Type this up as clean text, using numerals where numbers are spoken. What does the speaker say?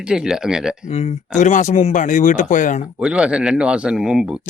ഇല്ല അങ്ങനെ. ഒരു മാസം മുമ്പാണ് ഇത് വീട്ടിൽ പോയതാണ്. ഒരു മാസം 2 മാസം മുമ്പ്.